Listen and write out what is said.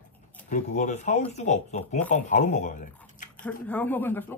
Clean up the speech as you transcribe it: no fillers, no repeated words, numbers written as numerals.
그리고 그거를 사올 수가 없어. 붕어빵 바로 먹어야 돼. 제가 먹으니까.